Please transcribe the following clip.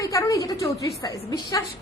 এই কারণে যেটা 34 সাইজ, বিশ্বাস।